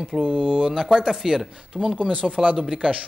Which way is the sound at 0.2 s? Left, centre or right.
Right.